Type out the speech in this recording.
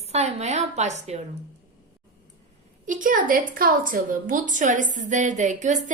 Saymaya başlıyorum. 2 adet kalçalı but, şöyle sizlere de göstereyim.